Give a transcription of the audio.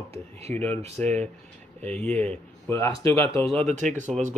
You know what I'm saying? And yeah, but I still got those other tickets, so let's go.